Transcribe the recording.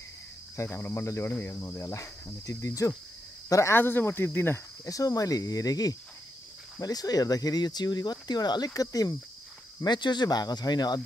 सायद हाम्रो मण्डलीबाट पनि हेर्नु हुँदै होला, अन्त टिपिदिन्छु। तर आज चाहिँ म टिप्दिनँ। यसो मैले हेरेँ कि, मैले यसो हेर्दाखेरि यो चिउरी कतिवटा अलिकति म्याच्योर चाहिँ भएको छैन।